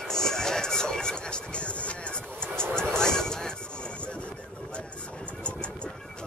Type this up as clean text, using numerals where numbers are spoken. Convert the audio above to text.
Asshole, smash the gas and mask, twirling like a lasso, better than the last.